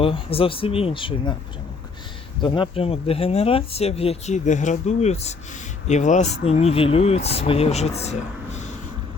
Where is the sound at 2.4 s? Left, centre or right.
Left.